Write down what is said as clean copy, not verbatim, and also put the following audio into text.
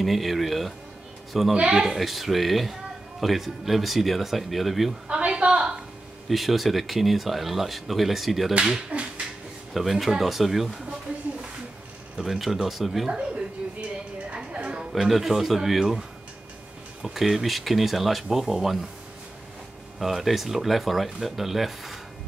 Area. So now we do the X-ray. Okay, let me see the other side, the other view. Okay po. This shows that the kidneys are enlarged. Okay, let's see the other view. The ventral dorsal view. The ventral dorsal view. Ventral dorsal view. Okay, which kidney is enlarged, both or one? That is left or right? The left.